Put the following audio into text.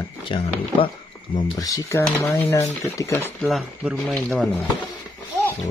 Jangan lupa membersihkan mainan ketika setelah bermain teman-teman.